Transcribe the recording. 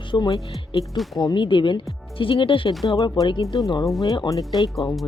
সময় একটু কমই দেবেন। চিচিঙ্গেটা সেদ্ধ হওয়ার পরে কিন্তু নরম হয়ে অনেকটাই কম হয়ে।